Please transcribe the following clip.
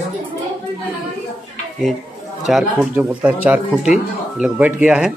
ये चार खूंट जो बोलता है, चार खूंटी ये लोग बैठ गया है।